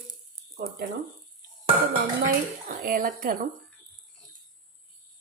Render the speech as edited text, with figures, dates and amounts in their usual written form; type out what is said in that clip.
കൊട്ടണം. ഇത് നന്നായി ഇളക്കണം.